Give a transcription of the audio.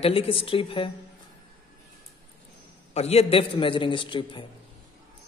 Metallic strip है और ये depth measuring strip है।